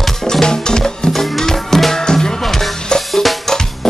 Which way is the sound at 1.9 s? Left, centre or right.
Centre.